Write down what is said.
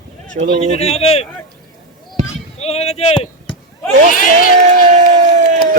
চলো। হবে, চলো, হয়ে গেছে।